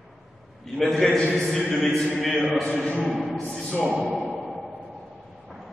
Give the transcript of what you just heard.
Il m'est très difficile de m'exprimer en ce jour si sombre.